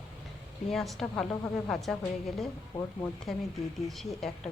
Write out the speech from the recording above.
পেঁয়াজটা ভালোভাবে ভাজা হয়ে গেলে ওর মধ্যে আমি দিয়ে দিয়েছি একটা।